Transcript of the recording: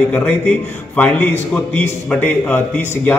कर रही थी। फाइनली इसको 30/30/11।